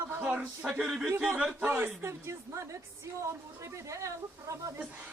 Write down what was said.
Харса кирбити вертай. Выставьте знамя Ксиому, ребедел проманес.